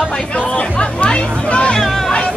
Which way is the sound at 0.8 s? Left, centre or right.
Left.